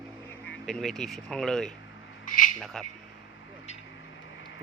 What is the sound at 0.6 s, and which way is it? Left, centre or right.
A man's voice, centre.